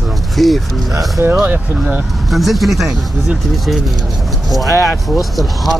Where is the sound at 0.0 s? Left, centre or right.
Centre.